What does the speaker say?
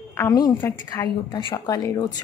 আমি ইনফ্যাক্ট খাই ওটা সকালে রোজ।